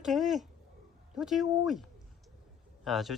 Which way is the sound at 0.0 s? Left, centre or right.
Centre.